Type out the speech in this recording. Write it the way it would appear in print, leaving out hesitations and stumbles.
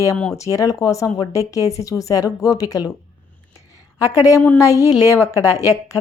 ఏమో చీరల కోసం ఒడ్డెక్కేసి చూశారు గోపికలు. అక్కడేమున్నాయి? లేవక్కడ. ఎక్కడ.